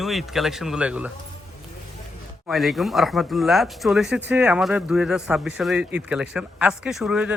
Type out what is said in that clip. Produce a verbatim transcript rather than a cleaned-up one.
ঈদ কালেকশনগুলো এগুলো। আলাইকুম রহমতুল্লাহ। চলে এসেছে আমাদের দুই হাজার ছাব্বিশ সালের ঈদ কালেকশন। আজকে শুরু হয়ে।